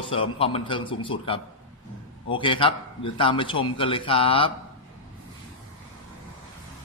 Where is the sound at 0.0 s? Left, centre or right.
Centre.